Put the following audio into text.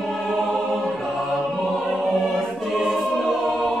Hora mortis.